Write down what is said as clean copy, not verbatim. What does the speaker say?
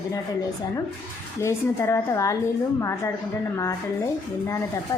పొద్దునట్టే లేచాను. లేచిన తర్వాత వాళ్ళు వీళ్ళు మాట్లాడుకుంటున్న మాటలే విన్నాను తప్ప.